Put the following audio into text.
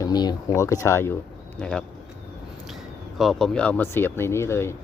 ยังมีหัวกระชายอยู่นะครับ ก็ผมจะเอามาเสียบในนี้เลย